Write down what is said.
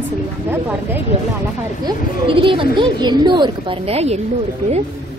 சொல்லுவாங்க. பாருங்க, இது எவ்வளோ அழகா இருக்கு. இதுலயே வந்து எல்லோ இருக்கு பாருங்க, எல்லோ இருக்கு.